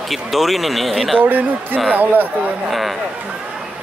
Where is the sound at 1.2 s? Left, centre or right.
Right.